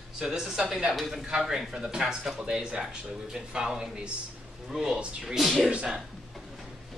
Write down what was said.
So this is something that we've been covering for the past couple days, actually. We've been following these rules to reach percent.